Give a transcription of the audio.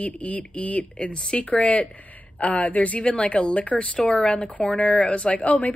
Eat, eat, eat in secret. There's even like a liquor store around the corner. I was like, oh, maybe